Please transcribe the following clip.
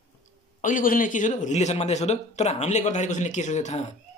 अहिले क्वेसनले के सोध्यो? रिलेसन मात्रै सोध्यो। तर हामीले गर्दाखेरि क्वेसनले के सोध्यो थाहा?